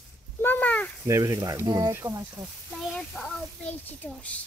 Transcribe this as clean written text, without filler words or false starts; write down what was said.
Mama. Nee, we zijn klaar. We doen het. Nee, kom maar schat. Wij hebben al een beetje dorst.